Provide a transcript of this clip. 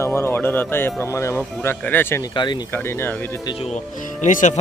અમારો ઓર્ડર હતા એ પ્રમાણે અમે પૂરા કર્યા છે, નીકાળી નીકાળીને. આવી રીતે જુઓ, એની સફાઈ.